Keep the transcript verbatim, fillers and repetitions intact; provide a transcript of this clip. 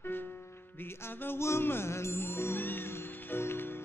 The other woman.